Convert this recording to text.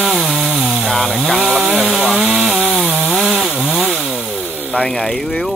Ca này căng lắm nha các bạn. Tay nghề yếu yếu.